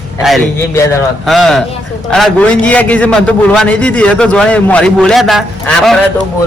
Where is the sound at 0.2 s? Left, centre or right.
Centre.